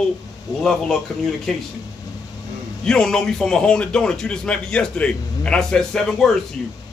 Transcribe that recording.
Level of communication. You don't know me from a hole in a donut. You just met me yesterday, and I said 7 words to you.